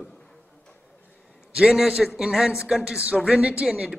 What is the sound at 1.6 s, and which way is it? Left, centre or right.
A man's voice, centre.